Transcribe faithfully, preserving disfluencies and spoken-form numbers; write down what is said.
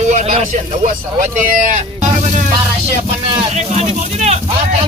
बाराशे नव्वद सर्व ते बाराशे पन्नास. हा.